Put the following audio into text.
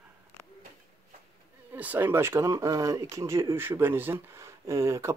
Sayın Başkanım, ikinci şubenizin